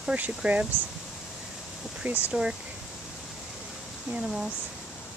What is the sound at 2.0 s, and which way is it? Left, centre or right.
Speech, right.